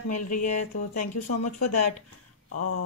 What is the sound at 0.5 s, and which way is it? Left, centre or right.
Speech, left.